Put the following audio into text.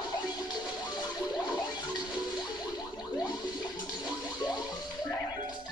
(no speech)